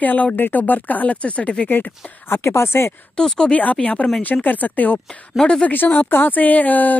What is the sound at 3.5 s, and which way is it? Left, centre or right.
Speech, left.